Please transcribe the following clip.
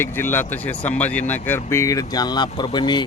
जिल्हा तसेच संभाजीनगर, बीड, जालना, परभणी.